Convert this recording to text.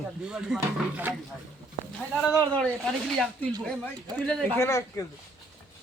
ভাই দাঁড়া দাঁড়া দাঁড়া, পানি গুলি তুলবো, তুলে এখানে 1 কেজি।